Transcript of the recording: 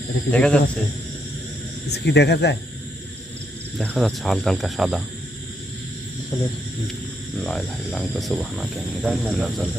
দেখা যাচ্ছে। কিছু কি দেখা যায়? দেখা যাচ্ছে হালকা হালকা সাদা। আসলে লা ইলাহা ইল্লা আনতা সুবহানাকা ইন্নী কুনতু মিনাজ।